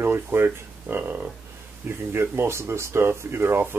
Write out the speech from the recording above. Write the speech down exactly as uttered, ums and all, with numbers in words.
Really quick. Uh, you can get most of this stuff either off of